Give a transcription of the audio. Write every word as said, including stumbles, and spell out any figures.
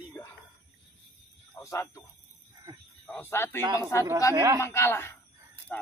Tiga. Kau satu. Kau satu, imbang satu, kami memang kalah.